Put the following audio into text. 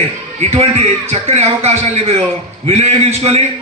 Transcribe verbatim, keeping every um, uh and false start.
ఇటువంటి చక్కని అవకాశాల్ని మీరు వినియోగించుకొని.